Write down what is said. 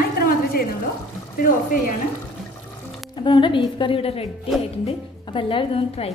ഇത്ര മാത്രമേ ചെയ്യുന്നുള്ളൂ. ഇത് ഓഫ് ചെയ്യാണ്. അപ്പോൾ നമ്മുടെ ബീഫ് കറി ഇവിടെ റെഡി ആയിട്ടുണ്ട്. അപ്പോൾ എല്ലാവരും ഇതൊന്ന് ട്രൈ.